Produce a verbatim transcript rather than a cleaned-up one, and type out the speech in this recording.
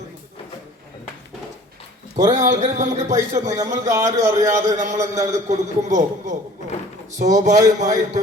കുറെ ആൾക്കാർ ഇപ്പൊ നമുക്ക് പൈസ തന്നു. നമ്മളിത് ആരും അറിയാതെ നമ്മൾ എന്താണ് ഇത് കൊടുക്കുമ്പോ സ്വാഭാവികമായിട്ട്.